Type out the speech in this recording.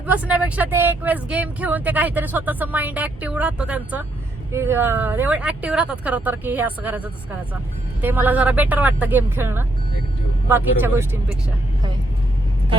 बसण्यापेक्षा ते एक वेळेस गेम खेळून ते काहीतरी स्वतःचं माइंड ॲक्टिव्ह राहतं त्यांचं, की ॲक्टिव्ह राहतात खरं तर, की हे असं करायचं, तसं करायचं. ते मला जरा बेटर वाटतं गेम खेळणं ॲक्टिव्ह बाकीच्या गोष्टींपेक्षा. काय?